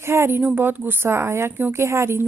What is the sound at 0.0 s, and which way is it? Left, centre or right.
A woman's voice, right.